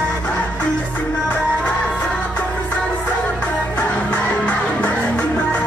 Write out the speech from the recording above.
You just see my back.